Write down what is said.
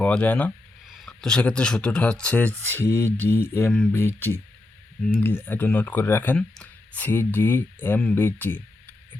পাওয়া যায় না। তো সেক্ষেত্রে সূত্রটা হচ্ছে CDMBT, একটু নোট করে রাখেন, CDMBT।